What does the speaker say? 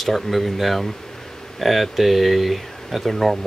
Start moving them at their normal.